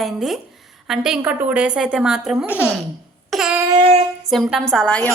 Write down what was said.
అయింది. అంటే ఇంకా 2 డేస్ అయితే మాత్రము సిమ్టమ్స్ అలాగే.